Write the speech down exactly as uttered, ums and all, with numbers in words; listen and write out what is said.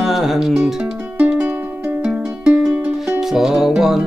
For one.